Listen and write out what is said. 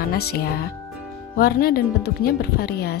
Panas ya. Warna dan bentuknya bervariasi.